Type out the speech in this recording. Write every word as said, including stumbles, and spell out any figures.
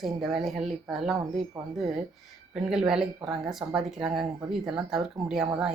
இந்த வேலைகள் இப்போ எல்லாம் வந்து இப்போ வந்து பெண்கள் வேலைக்கு போகிறாங்க, சம்பாதிக்கிறாங்கங்கும் போது இதெல்லாம் தவிர்க்க முடியாமல் தான்.